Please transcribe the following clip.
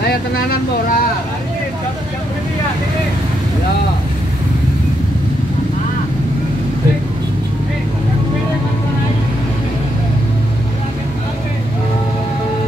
Ayo tenanan apa ora? Ya.